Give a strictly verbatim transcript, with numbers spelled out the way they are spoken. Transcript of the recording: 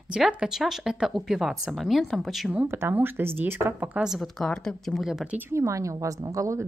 Девятка чаш – это упиваться моментом. Почему? Потому что здесь, как показывают карты, тем более обратите внимание, у вас дно колоды.